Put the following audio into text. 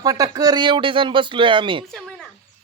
पटा कर, एवढे जण बसलोय आम्ही.